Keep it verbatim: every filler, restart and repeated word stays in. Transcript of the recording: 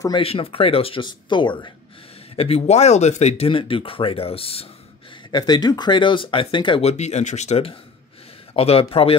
Confirmation of Kratos, just Thor. It'd be wild if they didn't do Kratos. If they do Kratos, I think I would be interested. Although I'd probably have